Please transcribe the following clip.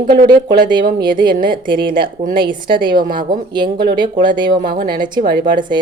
எங்களுடைய குலதெய்வம் எது என்ன தெரியல, உன்னை இஷ்ட தெய்வமாகவும் எங்களுடைய குலதெய்வமாகவும் நினச்சி வழிபாடு செய்ய.